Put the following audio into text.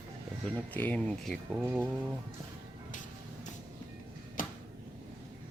여기는 게임기고.